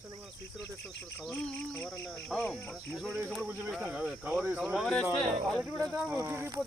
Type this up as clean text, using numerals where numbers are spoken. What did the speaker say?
CC road వేస్తాం చూడు, cover అన్న. సీసీ రోడ్ వేసినప్పుడు కొంచెం వేసినాం కదా, కవర్ వేసినాం.